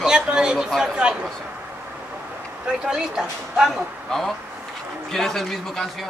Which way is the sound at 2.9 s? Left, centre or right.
Centre.